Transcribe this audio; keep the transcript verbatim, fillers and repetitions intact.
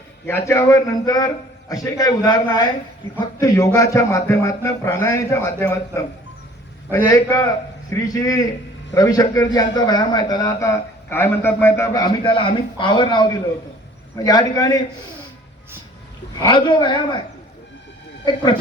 याच्यावर नंतर असे काही उदाहरणं आहे की फक्त योगाच्या माध्यमातून, प्राणायामाच्या माध्यमातून. म्हणजे एक श्री श्री रविशंकरजी यांचा व्यायाम आहे, त्याला आता काय म्हणतात माहित आहे? आम्ही त्याला आम्ही पॉवर नाव दिलं होतं. मग या ठिकाणी हा जो व्यायाम आहे एक.